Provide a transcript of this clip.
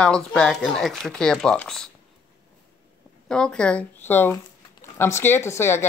Back in ExtraCare bucks. Okay, so I'm scared to say I got